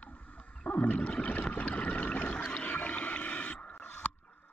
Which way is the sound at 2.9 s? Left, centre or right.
Left.